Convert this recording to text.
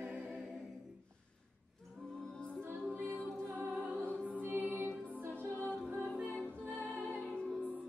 Suddenly the world seems such a perfect place.